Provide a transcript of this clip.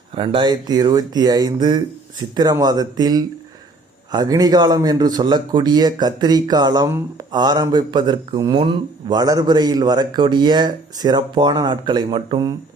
2025 சித்திர மாதத்தில் அக்னிகாலம் என்று சொல்லக்கூடிய கத்திரிக்காலம் ஆரம்பிப்பதற்கு முன் வளர்பிறையில் வரக்கூடிய சிறப்பான நாட்களை மட்டும்.